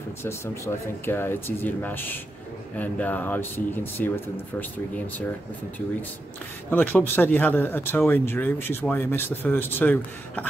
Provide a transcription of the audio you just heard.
System, so I think it's easy to mesh, and obviously you can see within the first three games here within 2 weeks. Now the club said you had a toe injury, which is why you missed the first two.